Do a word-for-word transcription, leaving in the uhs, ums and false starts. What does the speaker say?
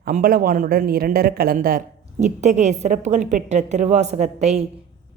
அம்பலவாணனுடன் இரண்டறக் கலந்தார். இத்தகைய சிறப்புகள் பெற்ற திருவாசகத்தை.